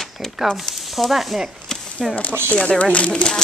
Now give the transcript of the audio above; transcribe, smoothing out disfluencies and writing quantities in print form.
Here you go. Pull that, Nick. No, no, pull the other way.